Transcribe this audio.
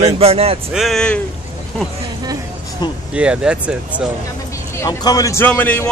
Clint Barnett. Hey. Yeah, that's it. So I'm coming to Germany.